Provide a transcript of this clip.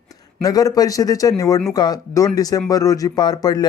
नगर परिषदेच्या निवडणुका 2 डिसेंबर रोजी पार पडल्या.